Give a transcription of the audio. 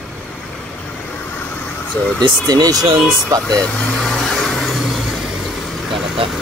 So, destination spotted. Kita na ta.